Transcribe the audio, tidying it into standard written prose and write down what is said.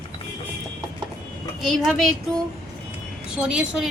এইভাবে একটু সরিয়ে সরিয়ে।